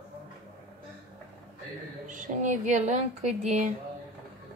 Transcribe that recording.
Și nivelăm cât de